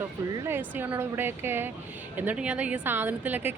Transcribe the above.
Full AC ആണല്ലോ ഇവിടെയൊക്കെ. എന്നിട്ട് ഞാൻ ഈ സാധനത്തിലൊക്കെ.